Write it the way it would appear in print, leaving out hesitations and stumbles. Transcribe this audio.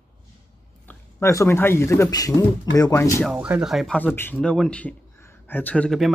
那说明它与这个屏没有关系啊！我开始还怕是屏的问题，还测这个编码。